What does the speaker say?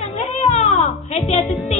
嘿哦，还对对。